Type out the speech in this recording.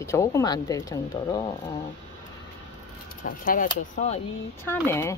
조금 안 될 정도로 잘 자라줘서 이 참에.